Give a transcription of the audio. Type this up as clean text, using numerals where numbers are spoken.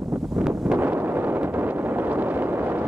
(no speech)